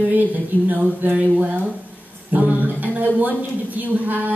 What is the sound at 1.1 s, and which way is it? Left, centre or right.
Speech, right.